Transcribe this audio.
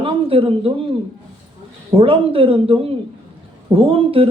மனம் திருந்தும், உளம் திருந்தும், ஊன்.